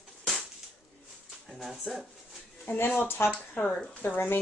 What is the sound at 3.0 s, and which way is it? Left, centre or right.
Speech, left.